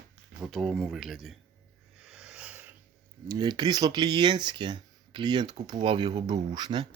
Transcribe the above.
в готовому вигляді. Крісло клієнтське. Клієнт купував його беушне.